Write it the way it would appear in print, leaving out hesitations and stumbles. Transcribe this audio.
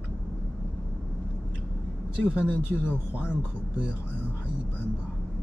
这个饭店据说华人口碑好像还一般吧。